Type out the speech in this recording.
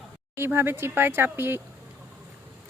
এইভাবে চিপায় চাপিয়ে।